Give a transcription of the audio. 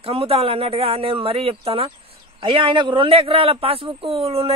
కమ్ముతాను అన్నట్టుగా నేను మరీ చెప్తానా. అయ్యా, ఆయనకు 2 ఎకరాల పాస్బుక్ ఉన్నాయి.